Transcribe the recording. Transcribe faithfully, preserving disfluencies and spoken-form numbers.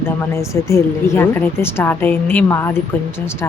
అనేసి అయితే వెళ్ళింది. ఇక అక్కడైతే స్టార్ట్ అయింది. మాది కొంచెం స్టార్ట్.